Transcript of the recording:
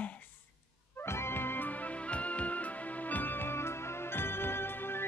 す。